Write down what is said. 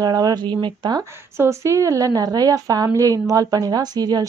Remake தான். So சீரியலில் நிறையா ஃபேமிலியை இன்வால்வ் பண்ணி தான் சீரியல்.